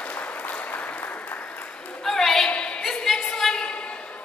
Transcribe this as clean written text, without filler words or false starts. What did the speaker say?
All right, this next one.